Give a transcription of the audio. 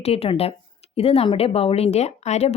കിട്ടിയിട്ടുണ്ട്. ഇത് നമ്മുടെ ബൗളിന്റെ അര.